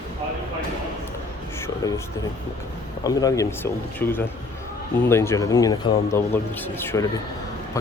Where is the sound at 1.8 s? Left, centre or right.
Centre.